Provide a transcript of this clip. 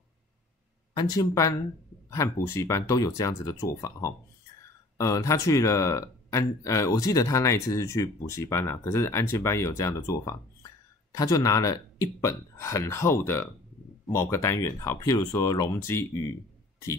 安亲班和补习班都有这样子的做法哈。他去了我记得他那一次是去补习班啊，可是安亲班也有这样的做法。他就拿了一本很厚的某个单元，好，譬如说容积与体。